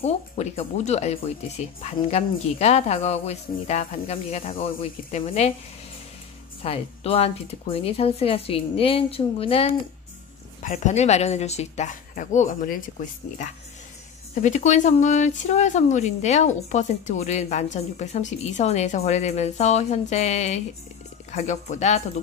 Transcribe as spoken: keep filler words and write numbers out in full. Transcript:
우리가 모두 알고 있듯이 반감기가 다가오고 있습니다. 반감기가 다가오고 있기 때문에 자, 또한 비트코인이 상승할 수 있는 충분한 발판을 마련해 줄 수 있다라고 마무리를 짓고 있습니다. 자, 비트코인 선물 칠월 선물인데요. 오 퍼센트 오른 만 천육백삼십이 선에서 거래되면서 현재 가격보다 더 높